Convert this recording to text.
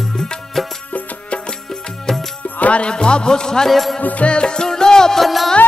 अरे बाबू सारे पुसे सुनो बनाए।